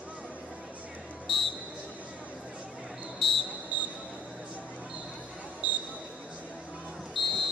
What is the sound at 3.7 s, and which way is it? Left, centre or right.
Basketball bounce, right.